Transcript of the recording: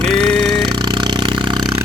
Ini.